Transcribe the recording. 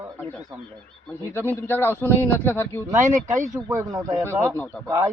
येते समजा. म्हणजे ही जमीन तुमच्याकडे असूनही नसल्यासारखी होती. नाही नाही, काहीच उपयोग नव्हता याचा. उपयोग होत नव्हता. काही.